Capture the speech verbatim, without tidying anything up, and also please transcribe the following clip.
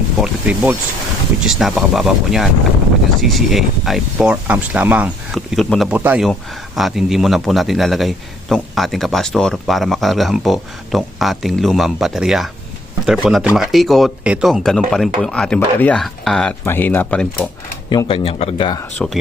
forty-three volts, which is napakababa po niyan. At ang kanyang C C A ay four amps lamang. Ikot-ikot muna po tayo at hindi muna po natin ilalagay itong ating kapasitor para makargahan po itong ating lumang baterya. After po natin makaikot, ito, ganun pa rin po yung ating baterya at mahina pa rin po yung kanyang karga. So